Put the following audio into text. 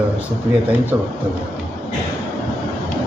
सुप्रियाताईंचं वक्तव्य.